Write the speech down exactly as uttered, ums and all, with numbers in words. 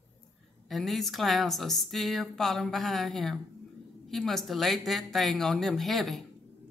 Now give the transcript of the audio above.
And these clowns are still following behind him. He must have laid that thing on them heavy.